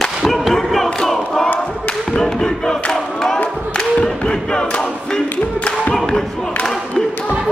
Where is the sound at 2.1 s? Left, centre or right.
Centre.